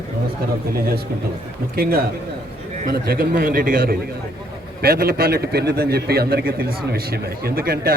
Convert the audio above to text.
నమస్కారాలు తెలియజేసుకుంటూ, ముఖ్యంగా మన జగన్మోహన్ రెడ్డి గారు పేదల పాలిట పెన్నిదని చెప్పి అందరికీ తెలిసిన విషయమే. ఎందుకంటే